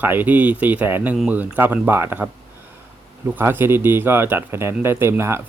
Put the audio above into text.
ขายอยู่ที่ 419,000 บาทนะครับ ลูกค้าเครดิตดีก็จัดไฟแนนซ์ได้เต็มนะฮะ